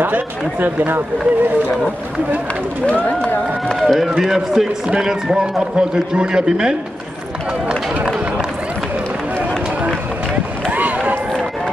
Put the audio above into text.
Genau. And we have 6 minutes warm up for the junior B men.